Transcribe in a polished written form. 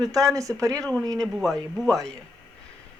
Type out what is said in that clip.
Сметани сепарірованої не буває. Буває.